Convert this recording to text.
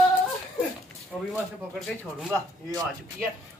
अभी मैं इसे पकड़ के छोड़ूंगा। ये आ चुकी है।